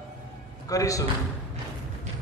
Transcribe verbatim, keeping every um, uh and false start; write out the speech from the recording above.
કરીશું.